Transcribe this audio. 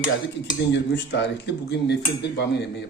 Geldik 2023 tarihli bugün nefis bir bamya yemeği.